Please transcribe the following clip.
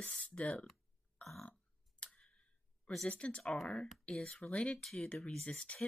The resistance R is related to the resistivity.